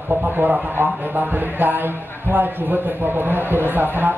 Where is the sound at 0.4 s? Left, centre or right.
Right.